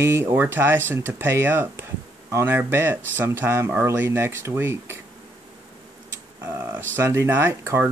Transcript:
Me or Tyson to pay up on our bets sometime early next week. Sunday night,